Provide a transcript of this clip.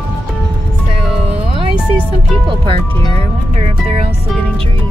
So I see some people parked here. I wonder if they're also getting trees.